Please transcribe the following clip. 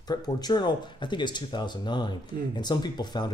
Fretboard Journal, I think it's 2009, and some people found